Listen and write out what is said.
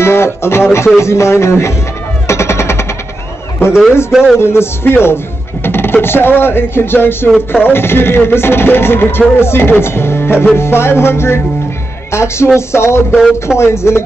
I'm not a crazy miner, but there is gold in this field. Coachella, in conjunction with Carl's Jr., Mr. Pibbs, and Victoria's Secrets, have hit 500 actual solid gold coins in the